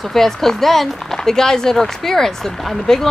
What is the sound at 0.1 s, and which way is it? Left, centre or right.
Speech, centre.